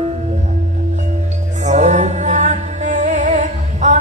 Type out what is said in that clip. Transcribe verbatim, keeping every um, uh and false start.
Suarane.